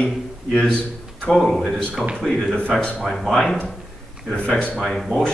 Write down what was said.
Is total, it is complete. It affects my mind, it affects my emotions.